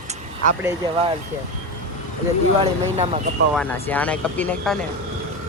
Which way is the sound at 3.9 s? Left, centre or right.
Centre.